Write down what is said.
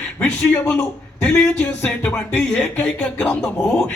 విషయములు తెలియజేసేటువంటి ఏకైక గ్రంథము.